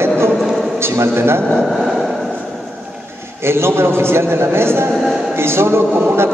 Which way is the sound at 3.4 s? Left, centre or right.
Right.